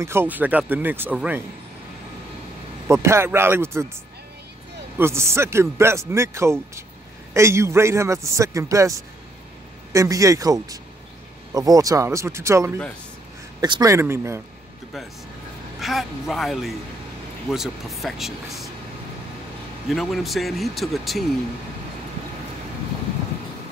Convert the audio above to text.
Coach that got the Knicks a ring. But Pat Riley was the second best Knicks coach, and you rate him as the second best NBA coach of all time. That's what you're telling me? The best. Explain to me, man. The best. Pat Riley was a perfectionist. You know what I'm saying? He took a team.